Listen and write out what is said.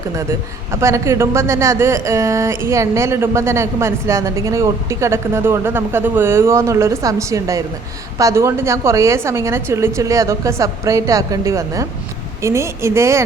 അപ്പോൾ എനിക്ക് ഇടുമ്പം തന്നെ അത് ഈ എണ്ണയിലിടുമ്പം തന്നെ എനിക്ക് മനസ്സിലാകുന്നുണ്ട് ഇങ്ങനെ ഒട്ടിക്കിടക്കുന്നത് കൊണ്ട് നമുക്കത് വേകുമോ എന്നുള്ളൊരു സംശയം ഉണ്ടായിരുന്നു. അപ്പോൾ അതുകൊണ്ട് ഞാൻ കുറേ സമയം ഇങ്ങനെ ചിള്ളി ചിള്ളി അതൊക്കെ സെപ്പറേറ്റ് ആക്കേണ്ടി വന്ന്. ഇനി ഇതേ